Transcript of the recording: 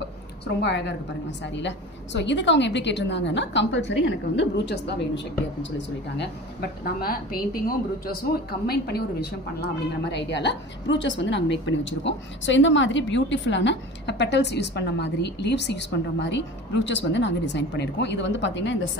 So ரொம்ப அழகாக இருக்குது பாருங்க சாரியில். ஸோ இதுக்கு அவங்க எப்படி கேட்டிருந்தாங்கன்னா, கம்பல்சரி எனக்கு வந்து ப்ரூச்சஸ் தான் வேணும் சக்தி அப்படின்னு சொல்லிட்டாங்க. பட் நம்ம பெயிண்டிங்கும் ப்ரூச்சஸும் கம்பைன் பண்ணி ஒரு விஷயம் பண்ணலாம் அப்படிங்கிற மாதிரி ஐடியாவில் ப்ரூச்சஸ் வந்து நாங்கள் மேக் பண்ணி வச்சிருக்கோம். ஸோ இந்த மாதிரி பியூட்டிஃபுல்லான பெட்டல்ஸ் யூஸ் பண்ண மாதிரி, லீவ்ஸ் யூஸ் பண்ணுற மாதிரி ப்ரூச்சஸ் வந்து நாங்கள் டிசைன் பண்ணியிருக்கோம். இது வந்து பார்த்தீங்கன்னா இந்த